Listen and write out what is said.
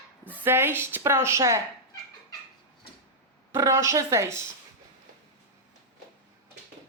Zejść proszę. Proszę zejść.